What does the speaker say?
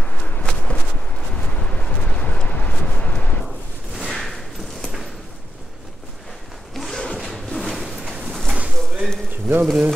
Dzień dobry.